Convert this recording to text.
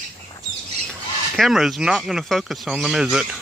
The camera is not going to focus on them, is it?